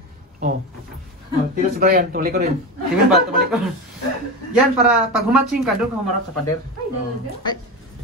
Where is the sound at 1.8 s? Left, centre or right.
Right.